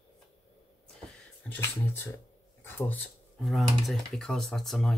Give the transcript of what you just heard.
I just need to cut around it because that's a nice.